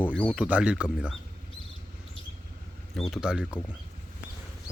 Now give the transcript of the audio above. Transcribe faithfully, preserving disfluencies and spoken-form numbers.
요것도 날릴 겁니다. 요것도 날릴 거고.